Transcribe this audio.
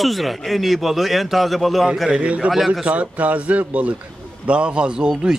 30 lira. En iyi balığı, en taze balığı Ankara'ya geliyor. Ereğli'de balık Alakası yok. Taze balık daha fazla olduğu için.